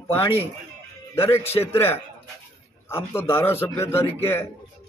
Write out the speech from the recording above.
પાણી દરેક ક્ષેત્રે આમ તો ધારાસભ્ય તરીકે.